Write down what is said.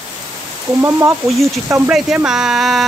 Kuv mob mob kuv ywg tsis tau nplej thiab mas.